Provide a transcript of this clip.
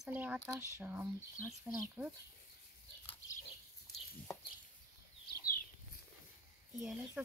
Să le atașăm astfel încât ele să